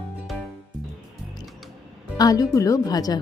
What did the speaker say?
আলুগুলো ভাজা।